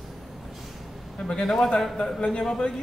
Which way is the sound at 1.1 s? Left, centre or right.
Left.